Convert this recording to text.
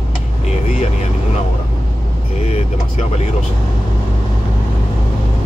Ni de día ni a ninguna hora. Es demasiado peligroso.